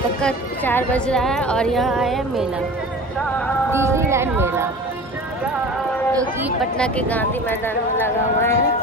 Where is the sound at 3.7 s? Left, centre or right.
Centre.